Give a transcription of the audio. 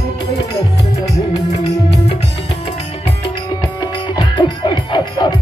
ලස්සන වේ.